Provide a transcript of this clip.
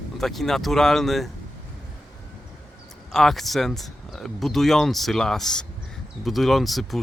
Taki naturalny akcent budujący las, budujący